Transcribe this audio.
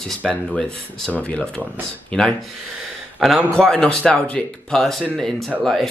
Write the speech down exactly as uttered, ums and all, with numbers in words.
To spend with some of your loved ones, you know? And I'm quite a nostalgic person in t- like if